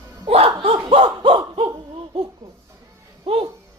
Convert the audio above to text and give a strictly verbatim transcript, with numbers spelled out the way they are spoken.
와! 어, 어, 어, 어, 어, 어.